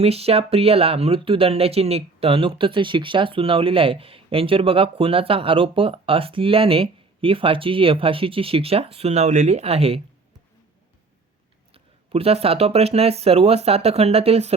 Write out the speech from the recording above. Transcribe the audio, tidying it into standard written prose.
निमिषा प्रियाला मृत्यूदंडाची नुकतंच शिक्षा सुनावलेली आहे. यांच्यावर बघा खुनाचा आरोप असल्याने ही फाशीची शिक्षा सुनावलेली आहे. पुढचा सातवा प्रश्न आहे, सर्व सात खंडातील.